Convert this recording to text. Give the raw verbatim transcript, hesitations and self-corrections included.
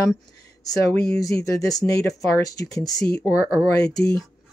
So we use either this native forest you can see or Arroyo D.